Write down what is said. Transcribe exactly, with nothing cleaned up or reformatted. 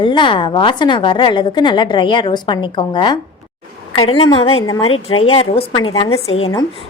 நல்லா வாசனை வர்ற அளவுக்கு நல்லா ட்ரையாக ரோஸ்ட் பண்ணிக்கோங்க. கடலை மாவை இந்த மாதிரி ட்ரையாக ரோஸ்ட் பண்ணி தாங்க செய்யணும்.